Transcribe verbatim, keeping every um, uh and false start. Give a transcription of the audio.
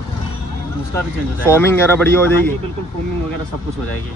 उसका भी चेंज हो जाएगा। फॉर्मिंग वगैरह बढ़िया हो जाएगी? हाँ जी, बिल्कुल, फोमिंग वगैरह सब कुछ हो जाएगी।